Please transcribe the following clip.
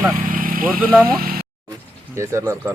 కోరుతున్నాము. కేసీఆర్ నగర్.